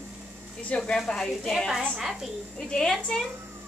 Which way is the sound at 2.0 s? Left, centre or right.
Centre.